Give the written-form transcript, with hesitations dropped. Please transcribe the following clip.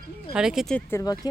Hareket ettir bakayım.